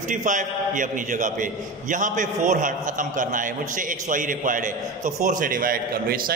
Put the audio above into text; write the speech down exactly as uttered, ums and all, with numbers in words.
पचपन ये अपनी जगह पे, यहाँ पे फोर ख़त्म करना है, मुझसे x Y required है तो फोर से डिवाइड कर लो इस।